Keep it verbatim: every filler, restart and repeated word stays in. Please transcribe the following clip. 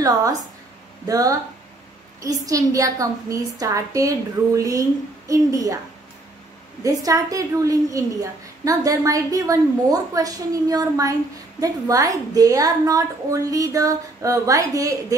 Loss, the East India Company started ruling India. They started ruling India. Now there might be one more question in your mind that why they are not only the, uh, why they, they